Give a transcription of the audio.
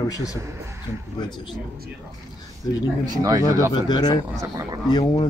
Reușesc să concuvențești. Deci, din punctul meu de vedere, e unul.